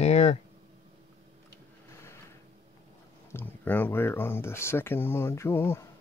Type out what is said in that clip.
There. And the ground wire on the second module.